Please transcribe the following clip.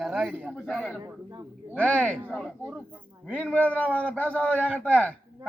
ஏய், மீன் வேதனா பேசாத என்கிட்ட.